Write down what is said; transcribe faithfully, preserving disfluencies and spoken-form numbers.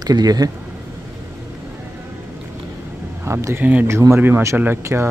के लिए है। आप देखेंगे झूमर भी माशाल्लाह क्या।